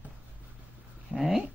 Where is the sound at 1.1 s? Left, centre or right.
Centre.